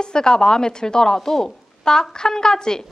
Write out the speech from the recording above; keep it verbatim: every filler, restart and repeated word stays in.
가 마음에 들더라도 딱 한 가지.